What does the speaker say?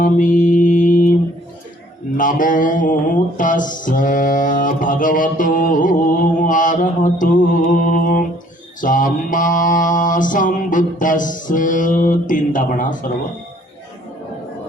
नमो तस्स भगवतो अरहतो सम्मा सम्बुद्धस्स. तीनदा म्हणा सर्व.